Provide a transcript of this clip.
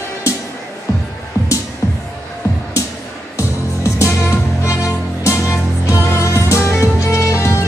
(no speech)